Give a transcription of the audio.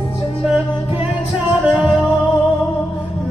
정말 괜찮아요.